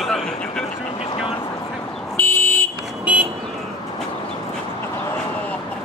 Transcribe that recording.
He's gone.